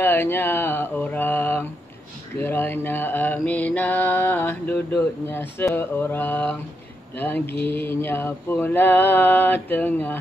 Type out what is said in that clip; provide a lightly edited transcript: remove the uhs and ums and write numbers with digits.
Banyak orang kerana Aminah duduknya seorang, laginya pula tengah.